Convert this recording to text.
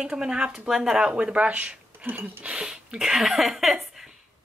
Think I'm gonna have to blend that out with a brush because